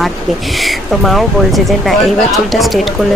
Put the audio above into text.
লাগবে। তো মাও বলছে যে না, এইবার চুলটা স্ট্রেট করলে।